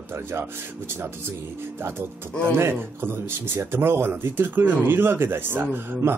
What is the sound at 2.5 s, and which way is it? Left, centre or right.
Speech, right.